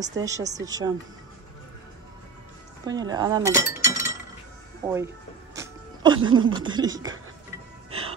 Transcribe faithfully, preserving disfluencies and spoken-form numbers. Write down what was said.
Настоящая свеча. Поняли? Она на... Ой. Она на батарейках.